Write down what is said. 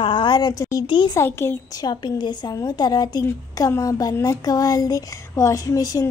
బాగా నచ్చింది. ఇది సైకిల్ షాపింగ్ చేసాము. తర్వాత ఇంకా మా బన్నక్క వాళ్ళది వాషింగ్ మిషన్.